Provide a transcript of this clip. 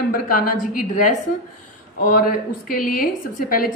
Number Kanha ji की dress, और उसके लिए सबसे पहले।